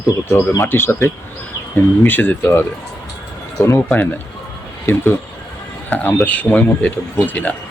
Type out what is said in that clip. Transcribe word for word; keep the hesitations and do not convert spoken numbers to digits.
হতে হবে, মাটির সাথে মিশে যেতে হবে, কোনো উপায় নাই। কিন্তু আমরা সময় মতো এটা বুঝি না।